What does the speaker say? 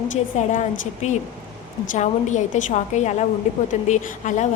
చేశాడా అని చెప్పి చాముండి అయితే షాక్ అయ్యి అలా ఉండిపోతుంది. అలా.